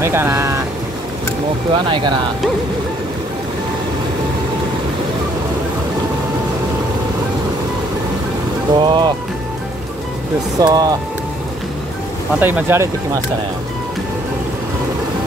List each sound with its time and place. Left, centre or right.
0.0 s speech: centre
8.7 s speech: centre
10.6 s speech: centre
12.4 s speech: centre